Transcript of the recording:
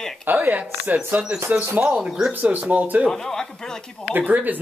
Oh yeah, it's so small and the grip's so small too. I know, I can barely keep a hold. The grip is